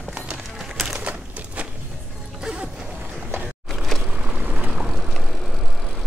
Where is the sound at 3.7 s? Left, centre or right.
Centre.